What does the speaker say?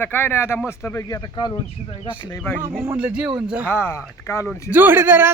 काय नाही, आता मस्तपैकी आता कालवण शिजाय घातलंय बाईने. मामा म्हणलं जेवण जा. हा, कालवण शिजाय. जोडीदार.